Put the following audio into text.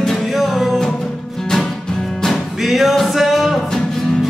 New York. Be yourself.